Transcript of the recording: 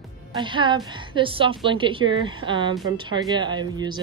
I have this soft blanket here from Target. I use